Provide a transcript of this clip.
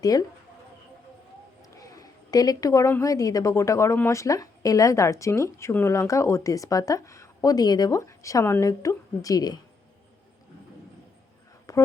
তেল। তেল একটু গরম হয়ে দিয়ে দেবো গোটা গরম মশলা, এলাচ, দারচিনি, শুকনো লঙ্কা ও তেজপাতা ও দিয়ে দেবো সামান্য একটু জিরে।